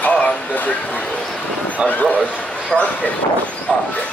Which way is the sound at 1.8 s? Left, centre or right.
Left.